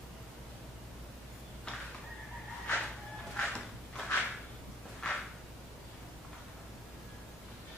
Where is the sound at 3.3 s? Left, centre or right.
Left.